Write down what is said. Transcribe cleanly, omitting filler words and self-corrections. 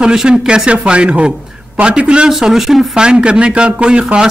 Solution कैसे find हो? Particular solution find करने का कोई खास